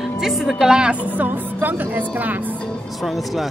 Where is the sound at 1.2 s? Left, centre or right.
Right.